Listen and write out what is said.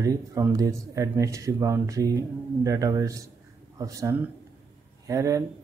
From this administrative boundary database option. Here.